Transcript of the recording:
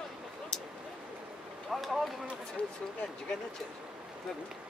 Sen cigara.